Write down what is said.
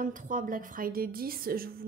23 Black Friday 10, je vous